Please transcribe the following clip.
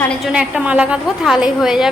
ধানের জন্য একটা মালা গাঁথবো, তাহলেই হয়ে যাবে।